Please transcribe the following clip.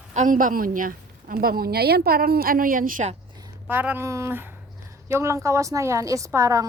Ang bango niya. Ang bango niya. Yan parang ano yan siya. Parang yung langkawas na yan is parang